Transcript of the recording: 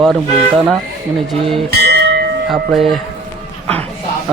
ભૂલતા ના. અને જે આપણે.